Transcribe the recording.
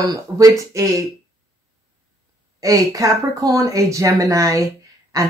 With a Capricorn, a Gemini, and